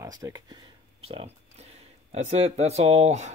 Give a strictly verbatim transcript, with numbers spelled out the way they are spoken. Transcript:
Plastic. So that's it. That's all.